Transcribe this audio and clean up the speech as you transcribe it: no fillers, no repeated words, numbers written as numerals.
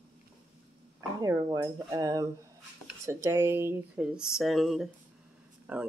Hi everyone. Today you could send, I don't